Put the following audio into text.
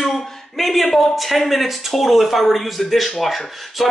Maybe about 10 minutes total if I were to use the dishwasher. So